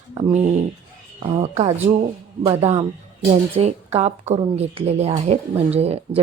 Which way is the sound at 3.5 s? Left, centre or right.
Right.